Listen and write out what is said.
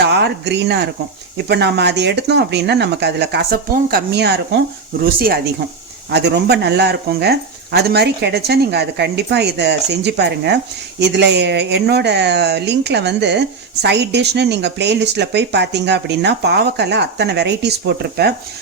Dark க்ரீனாக இருக்கும். இப்போ நாம் அதை எடுத்தோம் அப்படின்னா நமக்கு அதில் கசப்பும் கம்மியாக இருக்கும், ருசி அதிகம். அது ரொம்ப நல்லா இருக்குங்க. அது மாதிரி கிடைச்சா நீங்கள் அது கண்டிப்பாக இதை செஞ்சு பாருங்கள். இதில் என்னோட லிங்க்ல வந்து சைட் டிஷ்னு நீங்கள் பிளேலிஸ்ட்டில் போய் பார்த்தீங்க அப்படின்னா பாவக்காயில் அத்தனை வெரைட்டிஸ் போட்டிருப்பேன்.